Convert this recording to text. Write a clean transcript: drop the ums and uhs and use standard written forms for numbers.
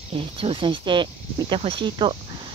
挑戦してみてほしいと。